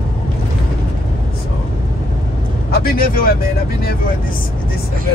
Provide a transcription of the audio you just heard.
So I've been everywhere, man. I've been everywhere. This America.